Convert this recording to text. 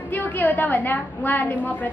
त्यो के हो त भन्दा उहाँहरूले म प्रति।